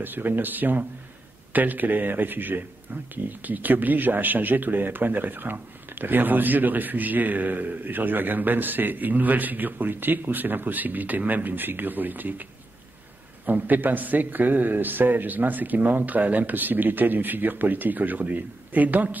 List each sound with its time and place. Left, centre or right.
0.0 s speech: right
13.5 s a man's voice: right